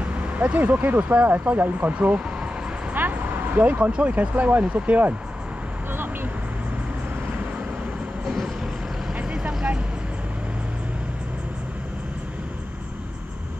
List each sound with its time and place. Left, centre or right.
0.4 s speech: right
2.9 s vehicle: right
3.9 s speech: right